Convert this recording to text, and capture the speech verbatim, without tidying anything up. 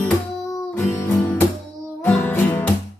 Will, we will rock you.